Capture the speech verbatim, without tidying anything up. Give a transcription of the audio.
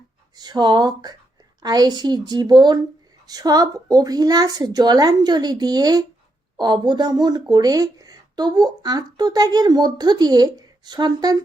শখ, আয়েশি জীবন, সব অভিলাষ জলাঞ্জলি দিয়ে অবদমন করে তবু আত্মত্যাগের মধ্য দিয়ে সন্তান।